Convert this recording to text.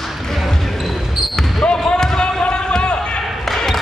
형, 파울하지 마, 파울하지 마.